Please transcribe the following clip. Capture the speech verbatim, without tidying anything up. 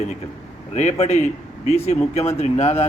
ఎన్నికలు. రేపటి బీసీ ముఖ్యమంత్రి నినాదాన్ని.